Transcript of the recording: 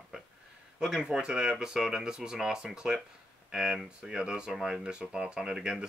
But looking forward to that episode, and this was an awesome clip. And so yeah, those are my initial thoughts on it. Again, this